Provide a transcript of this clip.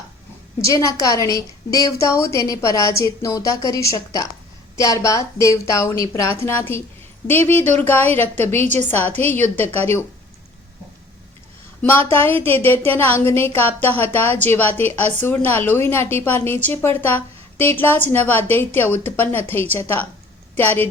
જેના કારણે દેવતાઓ તેને પરાજિત નહોતા કરી શકતા. ત્યારબાદ દેવતાઓની પ્રાર્થનાથી દેવી દુર્ગાએ રક્તબીજ સાથે યુદ્ધ કર્યું. માતાએ તે દૈત્યના અંગને કાપતા હતા. જેવા તે અસુરના લોહીના ટીપા નીચે પડતા તેટલા જ નવા દૈત્ય ઉત્પન્ન થઈ જતા. ત્યારે